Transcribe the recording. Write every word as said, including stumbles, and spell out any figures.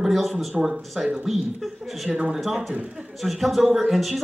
Everybody else from the store decided to leave, so she had no one to talk to. So she comes over, and she's